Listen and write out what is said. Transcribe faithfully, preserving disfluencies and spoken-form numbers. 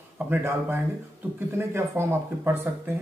अपने डाल पाएंगे। तो कितने क्या फॉर्म आपके पड़ सकते हैं।